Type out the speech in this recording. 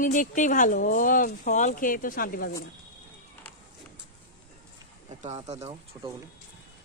দেখতেই ভালো, ও ফল খেয়ে তো শান্তি পাবে না। একটা আতা দাও ছোটগুলো।